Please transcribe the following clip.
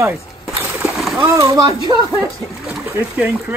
Oh my gosh! It's getting crazy.